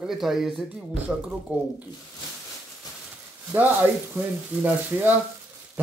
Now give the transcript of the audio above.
მოკლედ აი ესეთი უშაქრო კოუკი. და აი თქვენ წინაშეა.